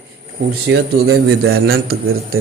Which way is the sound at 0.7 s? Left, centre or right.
Right.